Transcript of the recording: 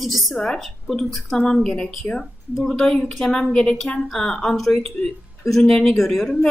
Yöneticisi var. Bunu tıklamam gerekiyor. Burada yüklemem gereken Android ürünlerini görüyorum ve